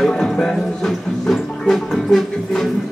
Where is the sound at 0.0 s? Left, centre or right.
Centre.